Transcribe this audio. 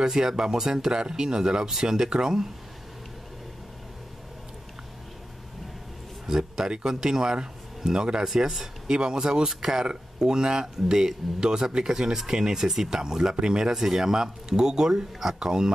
Privacidad. Vamos a entrar y nos da la opción de Chrome. Aceptar y continuar. No, gracias. Y vamos a buscar una de dos aplicaciones que necesitamos. La primera se llama Google Account.